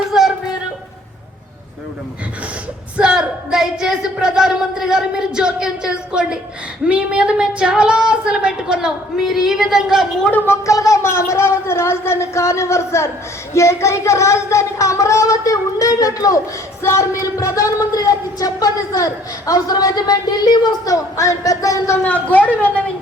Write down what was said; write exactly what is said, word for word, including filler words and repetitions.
Sir మీరు. Sir, దయచేసి ప్రధానమంత్రి గారు మీరు జోక్యం చేసుకోండి. మీ మీద మేము చాలా ఆశలు పెట్టుకున్నాం. మీరు ఈ విధంగా మూడు ముక్కలుగా మా అమరావతి రాజధాని కానివ్వరు సార్. ఏకైక రాజధానికి అమరావతి ఉండేటట్లు సార్ మీరు ప్రధానమంత్రి గారికి చెప్పండి సార్. అవసరమైతే మేము ఢిల్లీ వస్తాం. ఆయన పెద్ద ఆయనతో మేము గోడు విన్నవించు.